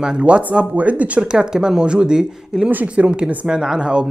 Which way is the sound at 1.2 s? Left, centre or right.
Right.